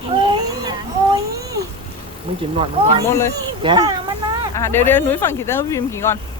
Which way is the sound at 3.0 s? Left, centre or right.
Centre.